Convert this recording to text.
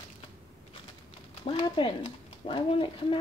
What happened? Why won't it come out?